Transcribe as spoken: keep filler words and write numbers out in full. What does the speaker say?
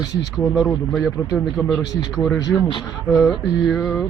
Російського народу, ми є противниками російського режиму е, і е,